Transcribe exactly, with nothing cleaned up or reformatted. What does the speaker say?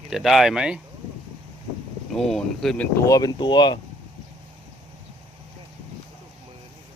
จะได้ไหม นู่นขึ้นเป็นตัวเป็นตัว